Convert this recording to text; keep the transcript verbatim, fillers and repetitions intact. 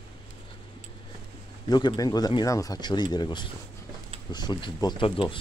Io che vengo da Milano faccio ridere questo, questo giubbotto addosso.